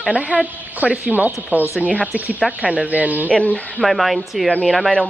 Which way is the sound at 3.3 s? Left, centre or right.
Left.